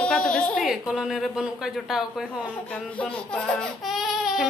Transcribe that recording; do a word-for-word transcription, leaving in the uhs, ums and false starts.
ᱚᱠᱟ ᱛᱮ ᱵᱮᱥᱛᱤ ᱠᱚᱞᱚᱱᱤ ᱨᱮ ᱵᱟᱹᱱᱩᱜ ᱠᱚᱣᱟ ᱡᱚᱴᱟᱣ ᱚᱠᱚᱭ ᱦᱚᱸ ᱚᱱᱠᱟᱱ ᱵᱟᱹᱱᱩᱜ ᱠᱚᱣᱟ।